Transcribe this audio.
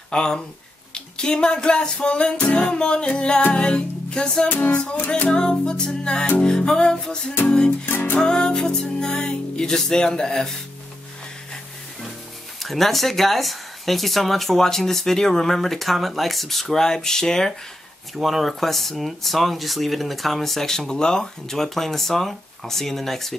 Keep my glass full until morning light, 'cause I'm just holding on for tonight, on for tonight, on for tonight. You just stay on the F. And that's it, guys. Thank you so much for watching this video. Remember to comment, like, subscribe, share. If you want to request a song, just leave it in the comment section below. Enjoy playing the song. I'll see you in the next video.